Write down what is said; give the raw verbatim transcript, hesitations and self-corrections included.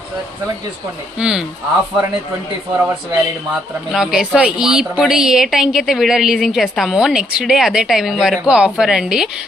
Select చేసుకోండి. మ్మ్. Offer అనేది twenty four hours valid మాత్రమే. ఓకే, సో ఇప్పుడు ఏ టైంకి అయితే వీడియో రిలీజింగ్ చేస్తామో, నెక్స్ట్ డే అదే టైమింగ్ వరకు ఆఫర్ అండి.